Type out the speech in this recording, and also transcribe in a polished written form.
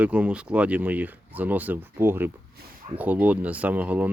Такому складі ми їх заносимо в погріб, у холодне, саме головне.